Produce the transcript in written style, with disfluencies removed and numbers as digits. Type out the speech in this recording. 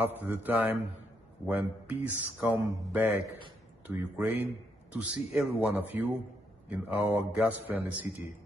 After the time when peace come back to Ukraine, to see every one of you in our gas-friendly city.